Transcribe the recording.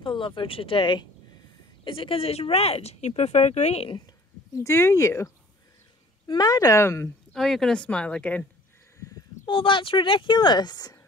Lover today. Is it because it's red? You prefer green? Do you? Madam! Oh, you're going to smile again. Well, that's ridiculous.